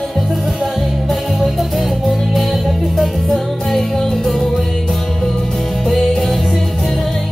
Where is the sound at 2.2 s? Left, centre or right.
Centre.